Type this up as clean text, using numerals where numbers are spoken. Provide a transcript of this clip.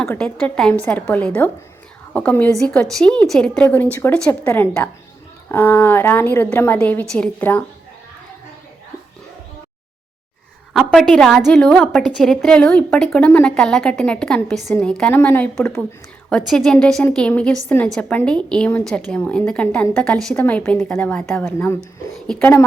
నాకైతే టైం సరిపోలేదు. ఒక మ్యూజిక్ వచ్చి చరిత్ర గురించి కూడా చెప్తారంట. రాణి రుద్రమదేవి చరిత్ర, అప్పటి రాజులు, అప్పటి చరిత్రలు ఇప్పటికి కూడా మన కళ్ళ కట్టినట్టు కనిపిస్తున్నాయి. కానీ మనం ఇప్పుడు వచ్చే జనరేషన్కి ఏమి మిగులుస్తున్నాం చెప్పండి? ఏముంచట్లేము. ఎందుకంటే అంత కలుషితం అయిపోయింది కదా వాతావరణం. ఇక్కడ.